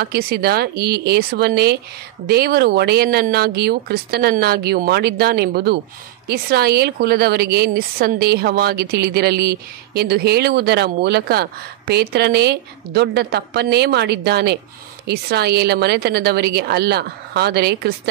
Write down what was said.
ಹಾಕಿಸಿದ ಈ ಯೇಸುವನ್ನೇ ದೇವರು ಒಡೆಯನನ್ನಾಗಿಯೂ ಕ್ರಿಸ್ತನನ್ನಾಗಿಯೂ ಮಾಡಿದ್ದಾನೆಂಬುದು ಇಸ್ರಾಯೇಲ್ ಕುಲದವರಿಗೆ ನಿಸ್ಸಂದೇಹವಾಗಿ ತಿಳಿದಿರಲಿ ಎಂದು ಹೇಳುವುದರ ಮೂಲಕ ಪೇತ್ರನೇ ದೊಡ್ಡ ತಪ್ಪನ್ನೇ ಮಾಡಿದ್ದಾನೆ. ಇಸ್ರಾಯೇಲ ಮನೆತನದವರಿಗೆ ಅಲ್ಲ, ಆದರೆ ಕ್ರಿಸ್ತ.